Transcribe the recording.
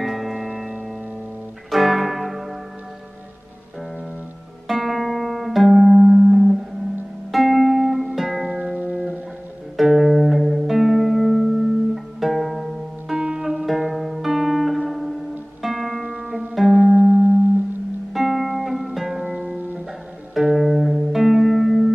(no speech)